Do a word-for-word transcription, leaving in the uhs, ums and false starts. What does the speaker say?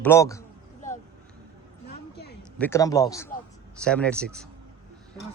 Blog Vikram blogs seven eight six.